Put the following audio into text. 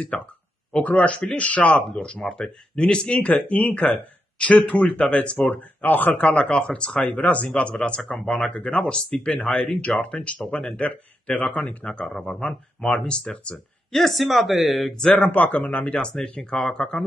Տակ։ Օքրուաշվիլին շատ լուրջ մարդ է։ Նույնիսկ ինքը չթույլ տվեց, որ Ախալքալակ Ախալցխայի վրա զինված վրացական բանակը գնա, որ ստիպեն հայերին ջարդեն, չթողեն այնտեղ տեղական ինքնակառավարման մարմին ստեղծեն։ Ես հիմա դե ձեռնպահ կմնամ իրանց ներքին քաղաքականություն։